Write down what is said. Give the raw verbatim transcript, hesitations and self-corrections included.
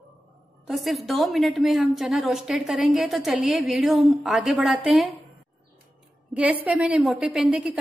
तो सिर्फ दो मिनट में हम चना रोस्टेड करेंगे। तो चलिए वीडियो हम आगे बढ़ाते हैं। गैस पे मैंने मोटे पेंदे की।